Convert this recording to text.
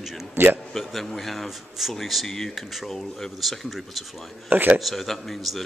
Engine. Yeah. But then we have full ECU control over the secondary butterfly. Okay. So that means that